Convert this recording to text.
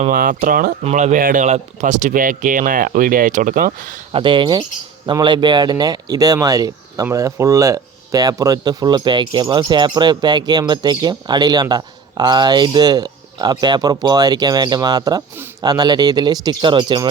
മാത്രമാണ് നമ്മളെ ബേഡുകളെ first pack ചെയ്യണ വീഡിയോ അയച്ചു കൊടുക്കും. അത് കഴിഞ്ഞ് നമ്മളെ ബേഡിനെ ഇതേമാതിരി നമ്മൾ ഫുള്ള് പേപ്പർ ഇട്ട് ഫുള്ള് പാക്ക് ചെയ്യും. അപ്പോൾ പേപ്പർ പാക്ക് ചെയ്യുമ്പോഴത്തേക്കും അടിയിൽ കണ്ട ഇത് ആ പേപ്പർ പോകാതിരിക്കാൻ വേണ്ടി മാത്രം നല്ല രീതിയിൽ സ്റ്റിക്കർ വെച്ച് നമ്മൾ.